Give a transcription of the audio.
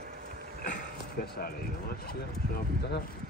Che sale io, macchina, sono buttata.